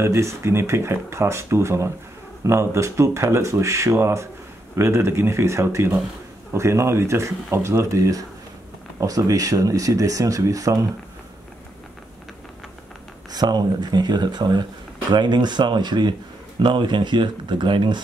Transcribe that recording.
This guinea pig had passed stools or not. Now the stool pellets will show us whether the guinea pig is healthy or not. Okay, now we just observe this observation. You see there seems to be some sound. You can hear that sound here. Grinding sound actually. Now we can hear the grinding.